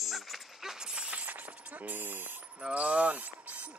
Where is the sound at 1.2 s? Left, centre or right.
Right.